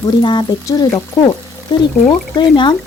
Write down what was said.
물이나 맥주를 넣고 끓이고 끓면.